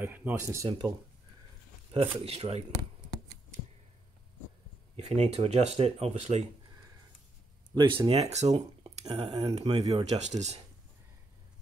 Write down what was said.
Nice and simple, perfectly straight. If you need to adjust it, obviously loosen the axle and move your adjusters.